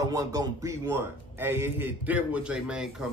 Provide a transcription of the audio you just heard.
One gonna be one. Hey, it hit different with J-Mane come.